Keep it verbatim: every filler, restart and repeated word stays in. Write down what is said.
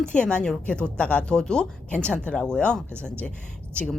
티에만 이렇게 뒀다가 둬도 괜찮더라고요. 그래서 이제 지금.